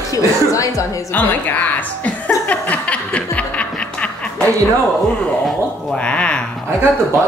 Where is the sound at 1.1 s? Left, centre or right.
Centre.